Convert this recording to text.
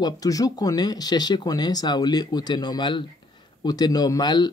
W ap toujou konnen, chèche konnen sa yo rele wotè nòmal, wotè nòmal.